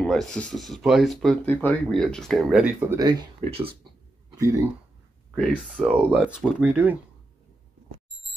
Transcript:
My sister's surprise birthday party. We are just getting ready for the day. We're just feeding Grace, so that's what we're doing.